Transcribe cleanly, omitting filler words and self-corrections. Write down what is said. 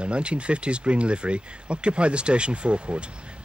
Their 1950s green livery occupy the station forecourt.